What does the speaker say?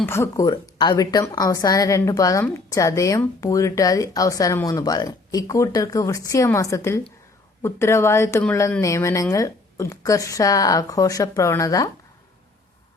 കുംഭക്കൂർ അവിട്ടം അവസാന 2 പാദം, ചതയം പൂരുട്ടാതി അവസാന 3 പാദങ്ങൾ. ഇക്കൂട്ടർക്ക് വൃശ്ചിക മാസത്തിൽ ഉത്തരവാദിത്തമുള്ള നിയമനങ്ങൾ, ഉത്കർഷ ആഘോഷ പ്രവണത.